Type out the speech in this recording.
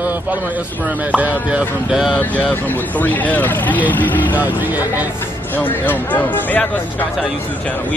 Follow my Instagram at Dabbgasm, Dabbgasm with 3 M's, DABB.GASMMM. May y'all go subscribe to our YouTube channel. We